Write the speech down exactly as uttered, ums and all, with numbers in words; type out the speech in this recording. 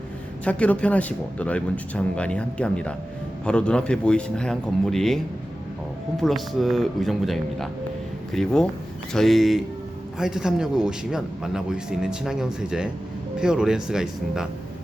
찾기도 편하시고 또 넓은 주차 공간이 함께합니다. 바로 눈앞에 보이신 하얀 건물이 어, 홈플러스 의정부점입니다. 그리고 저희 화이트 삼육에 오시면 만나보실 수 있는 친환경 세제 페어 로렌스가 있습니다.